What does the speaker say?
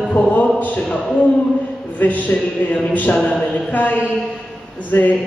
מקורות של האו"ם ושל הממשל האמריקאי. זה.